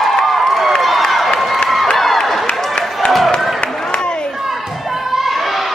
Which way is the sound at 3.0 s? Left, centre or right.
Left.